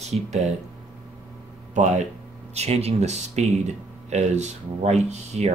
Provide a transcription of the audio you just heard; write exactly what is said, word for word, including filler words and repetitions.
Keep it, but changing the speed is right here.